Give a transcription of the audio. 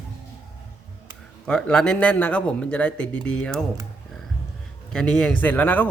ก็รัดแน่นๆนะครับผมมันจะได้ติดดีๆนะครับผม แค่นี้เองเสร็จแล้วนะครับ